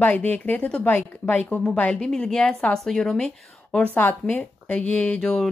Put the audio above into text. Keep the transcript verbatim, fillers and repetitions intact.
भाई देख रहे थे तो भाई भाई को मोबाइल भी मिल गया है सात सौ यूरो में और साथ में ये जो।